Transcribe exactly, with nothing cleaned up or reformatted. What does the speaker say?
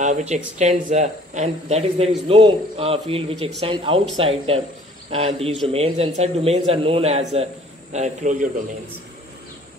Which extends, uh, and that is there is no uh, field which extends outside uh, uh, these domains, and such domains are known as uh, uh, closure domains.